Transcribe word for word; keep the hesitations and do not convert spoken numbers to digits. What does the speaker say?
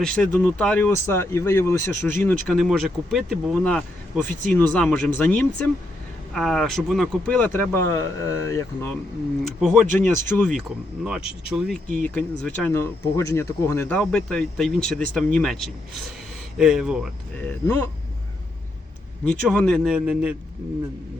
Прийшли до нотаріуса, і виявилося, що жіночка не може купити, бо вона офіційно замужем за німцем. А щоб вона купила, треба е, як воно, м, погодження з чоловіком. Ну, а ч- чоловік їй, кон- звичайно, погодження такого не дав би, та, й- та й він ще десь там в Німеччині. Е, вот. Е, ну, нічого не, не, не, не, не,